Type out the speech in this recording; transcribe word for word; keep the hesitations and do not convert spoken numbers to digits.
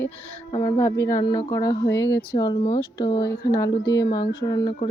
আমার ভাবি রান্না করা হয়ে গেছে অলমোস্ট। তো এখানে আলু দিয়ে মাংস রান্না করে।